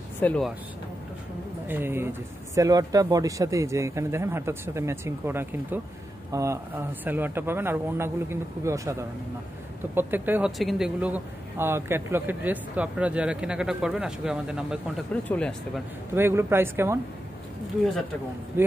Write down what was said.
সালোয়ার, এই যে সালোয়ারটা বডির সাথে, এই যে এখানে দেখেন হাতার সাথে ম্যাচিং করা কিন্তু সালোয়ারটা পাবেন। আর ওড়নাগুলো কিন্তু খুবই অসাধারণ ওড়না। তো প্রত্যেকটাই হচ্ছে কিন্তু এগুলো ক্যাটলগের ড্রেস। তো আপনারা যারা কেনাকাটা করবেন আশা করি আমাদের নাম্বার কন্ট্যাক্ট করে চলে আসতে পারেন। তো ভাই এগুলো প্রাইস কেমন? 2000 টাকা।